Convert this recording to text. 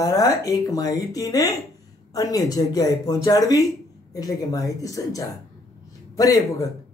એક માહિતીને અન્ય જગ્યાએ પહોંચાડવી એટલે કે માહિતી સંચાર. ફરી એક વખત.